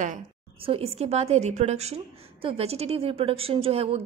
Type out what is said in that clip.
है। सो इसके बाद है रिप्रोडक्शन। तो वेजिटेटिव रिप्रोडक्शन जो है वो